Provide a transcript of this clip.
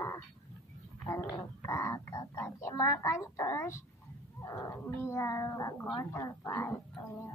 Kan kakak kasih makan terus biar nggak kotor, Pak, itunya.